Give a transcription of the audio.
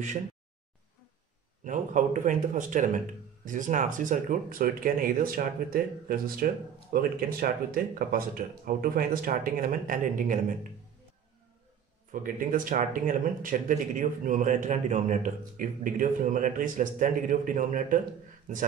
Now how to find the first element? This is an RC circuit, so it can either start with a resistor or it can start with a capacitor. How to find the starting element and ending element? For getting the starting element, check the degree of numerator and denominator. If degree of numerator is less than degree of denominator, the